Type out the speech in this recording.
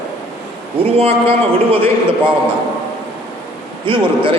உருவாக்காமல் விடுவதே இந்த பாவம் தான். இது ஒரு திரை.